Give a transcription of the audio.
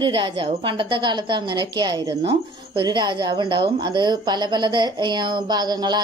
ഒരു രാജാവ്. പണ്ടത്തെ കാലത്ത് അങ്ങനെയൊക്കെ ആയിരുന്നു. ഒരു രാജാവ് ഉണ്ടാവും. അത് പല പല ഭാഗങ്ങളാ.